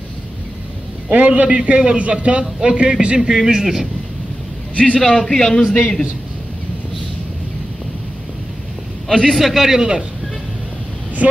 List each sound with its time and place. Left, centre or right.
1.1 s a man's voice: right
3.2 s speech: centre
4.7 s a man's voice: left
5.0 s a man's voice: centre
9.1 s a man's voice: centre
9.4 s speech: centre